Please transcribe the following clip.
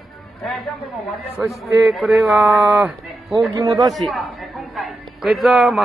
そしてこれは、ほうきもだし。こいつは、